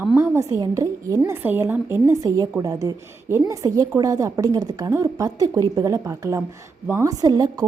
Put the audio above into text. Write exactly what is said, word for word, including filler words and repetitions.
அமாவாசை அன்று என்ன செய்யலாம், என்ன செய்யக்கூடாது, என்ன செய்யக்கூடாது அப்படிங்கிறதுக்கான ஒரு பத்து குறிப்புகளை பார்க்கலாம். வாசலில்.